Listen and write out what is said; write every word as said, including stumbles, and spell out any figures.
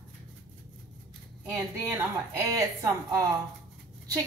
And then I'm gonna add some uh, chicken.